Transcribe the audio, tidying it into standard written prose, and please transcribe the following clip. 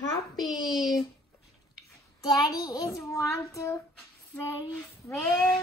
Happy. Daddy is want to very, very.